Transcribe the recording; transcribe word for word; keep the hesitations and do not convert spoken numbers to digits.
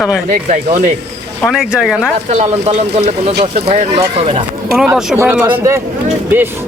ভাই। অনেক জায়গা, অনেক অনেক জায়গা না? বাচ্চা লালন পালন করলে কোনো দর্শক ভাইয়ের লস হবে না। কোনো দর্শক ভাইয়ের loss বিশ।